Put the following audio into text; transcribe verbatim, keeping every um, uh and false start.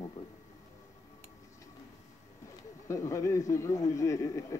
Mon pote. Allez, c'est plus bouger.